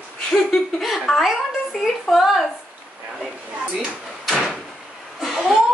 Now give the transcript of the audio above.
I want to see it first. See? Oh.